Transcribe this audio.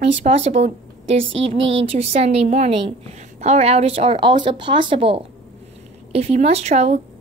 Is possible this evening into Sunday morning. Power outages are also possible. If you must travel,